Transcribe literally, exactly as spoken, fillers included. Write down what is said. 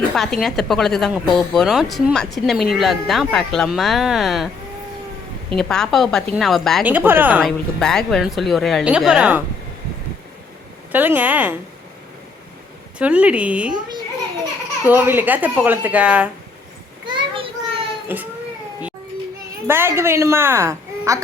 பார்த்தீங்கன்னா தெப்பக்குளத்துக்கு தாங்க போக போகிறோம். சும்மா சின்ன மினி விலாக் தான், பார்க்கலாமா? எங்கள் பாப்பாவை பார்த்தீங்கன்னா அவள் பேக் எங்கே போகிறோம்? இவளுக்கு பேக் வேணும்னு சொல்லி ஒரே அழுக. எங்கே போகிறோம் சொல்லுங்க. சொல்லுடி. கோவிலுக்கா தெப்பக்குளத்துக்கா? பேக் வேணுமா? அக்கா.